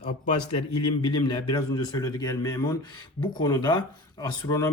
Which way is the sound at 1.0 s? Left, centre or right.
Centre.